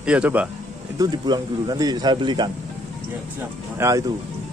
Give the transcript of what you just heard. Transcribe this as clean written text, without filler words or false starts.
Iya, coba. Itu dibuang dulu, nanti saya belikan. Ya, siap. Ya, itu.